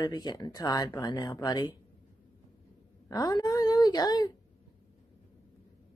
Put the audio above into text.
To be getting tired by now, buddy. Oh no, there we go.